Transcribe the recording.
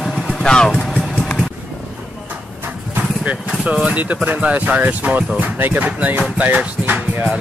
Ciao! Okay, so andito pa rin tayo sa RS Moto. Naikabit na yung tires ni